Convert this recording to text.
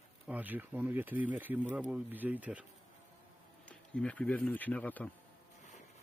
Acı. Onu getireyim ekeyim buraya, bu bize yeter. Yemek biberinin içine katan.